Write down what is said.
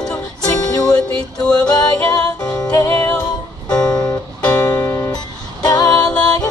Cik ļoti to vajag tev. Tā lai.